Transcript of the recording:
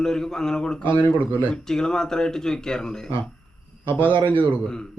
അങ്ങനെ കൊടുക്കും. അങ്ങനെ കൊടുക്കും അല്ലേ? കുറ്റികൾ മാത്രമായിട്ട് ചോദിക്കാറുണ്ട്. അപ്പോൾ അത് അറേഞ്ച് ചെയ്ത് കൊടുക്കും.